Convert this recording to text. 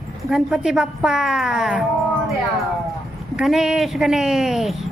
Ganpati Bappa, Ganesh Ganesh.